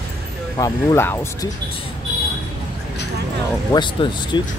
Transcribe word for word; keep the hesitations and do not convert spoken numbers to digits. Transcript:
Phạm Ngũ Lão Street, Western Street.